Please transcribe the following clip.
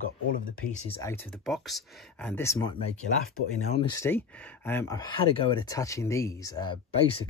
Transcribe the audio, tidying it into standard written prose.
Got all of the pieces out of the box, and this might make you laugh, but in honesty, I've had a go at attaching these. Basically,